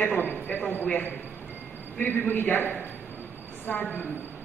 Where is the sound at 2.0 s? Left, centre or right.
Left.